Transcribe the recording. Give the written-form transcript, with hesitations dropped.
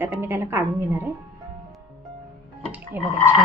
आता मी त्याला काढून घेणार आहे. हे बघा, छान.